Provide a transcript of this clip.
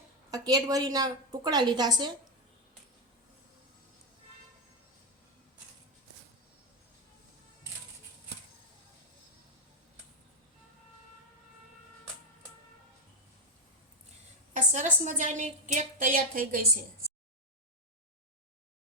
આ કેડબરીના ટુકડા લીધા છે. આ સરસ મજાની કેક તૈયાર થઈ ગઈ છે.